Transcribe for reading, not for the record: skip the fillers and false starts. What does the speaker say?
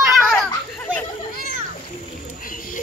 Wait.